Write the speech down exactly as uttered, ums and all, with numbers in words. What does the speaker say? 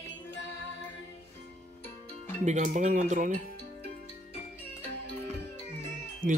Lebih gampang kan kontrolnya. Ini.